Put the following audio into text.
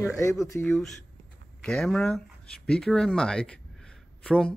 You're able to use camera, speaker and mic from